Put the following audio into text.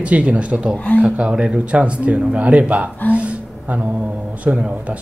地域の人と関われるチャンスっていうのがあれば、そういうのが私。